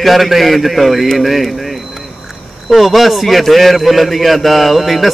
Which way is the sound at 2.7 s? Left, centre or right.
Centre.